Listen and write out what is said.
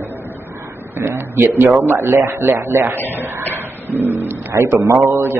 ញាតិញោមលះលះលះហើយប្រមូល។